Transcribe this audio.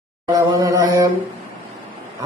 রহমানির রহিম।